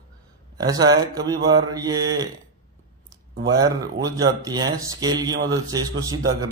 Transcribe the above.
ऐसा है कभी बार ये वायर उड़ जाती है, स्केल की मदद से इसको सीधा कर।